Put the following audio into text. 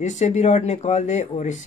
इससे भी रॉड निकाल दे और इससे।